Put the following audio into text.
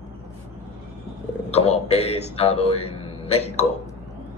Como he estado en México.